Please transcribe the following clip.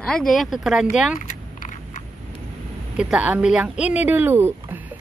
Aja ya ke keranjang. Kita ambil yang ini dulu.